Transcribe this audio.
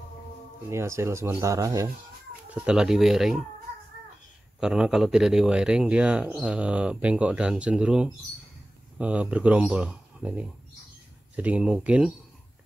Ini hasil sementara ya, setelah di wiring. Karena kalau tidak di wiring dia bengkok dan cenderung bergerombol. Ini jadi mungkin.